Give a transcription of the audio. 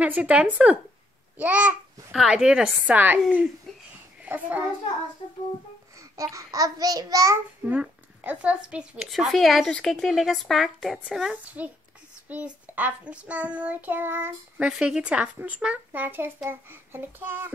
Mens I dansede? Ja. Ej, det er da sejt. Og så, ja, og ved I hvad? Og så spiste vi Sofia, du skal ikke lige ligge og sparke der til, hva'? Vi spiste aftensmad nede i kælderen. Hvad fik I til aftensmad? Nachos og pandekager.